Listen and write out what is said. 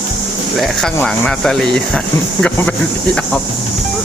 และข้างหลังนาตาลีนั้นก็เป็นพี่ออฟ